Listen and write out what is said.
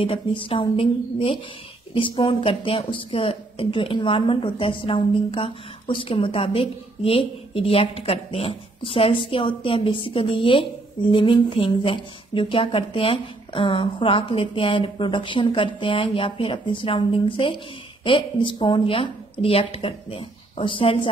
अपनी सराउंडिंग में रिस्पॉन्ड करते हैं, उसका जो इन्वायरमेंट होता है सराउंडिंग का, उसके मुताबिक ये रिएक्ट करते हैं। तो सेल्स क्या होते हैं? बेसिकली ये लिविंग थिंग्स हैं जो क्या करते हैं, खुराक लेते हैं, रिप्रोडक्शन करते हैं या फिर अपनी सराउंडिंग से रिस्पॉन्ड या रिएक्ट करते हैं। और सेल्स।